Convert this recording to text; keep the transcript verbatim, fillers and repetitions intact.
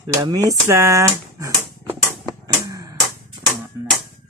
Lamisa.